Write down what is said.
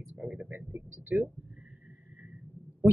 It's probably the best thing to do.